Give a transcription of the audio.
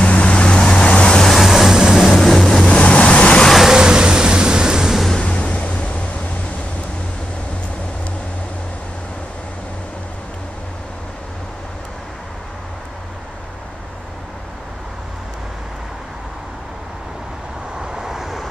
(no speech)